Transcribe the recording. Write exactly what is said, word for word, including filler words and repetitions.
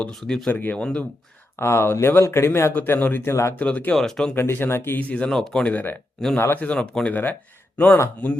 ಸುದೀಪ್ ಸರ್ಗೆ ಒಂದು ಲೆವೆಲ್ ಕಡಿಮೆ ಆಗುತ್ತೆ ಅನ್ನೋ ರೀತಿಯಲ್ಲಿ ಆಗ್ತಿರೋದಕ್ಕೆ ಅವ್ರು ಅಷ್ಟೊಂದು ಕಂಡೀಷನ್ ಹಾಕಿ ಈ ಸೀಸನ್ ಒಪ್ಕೊಂಡಿದ್ದಾರೆ. ನೀವು ನಾಲ್ಕು ಸೀಸನ್ ಒಪ್ಕೊಂಡಿದ್ದಾರೆ. ನೋಡೋಣ ಮುಂದಿನ.